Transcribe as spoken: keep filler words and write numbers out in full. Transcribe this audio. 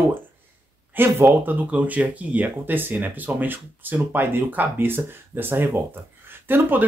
Revolta do clã Uchiha que ia acontecer, né? Principalmente sendo o pai dele o cabeça dessa revolta. Tendo o poder